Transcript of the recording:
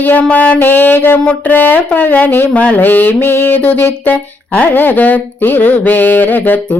அநேகமுற்ற பழனி மலை மீதுதித்த அழக திருவேரகத்தில்.